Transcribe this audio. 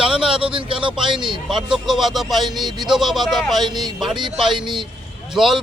জানে না এতদিন কেন পাইনি, বার্ধক্য ভাতা পাইনি, বিধবা ভাতা পাইনি, বাড়ি পাইনি, জল।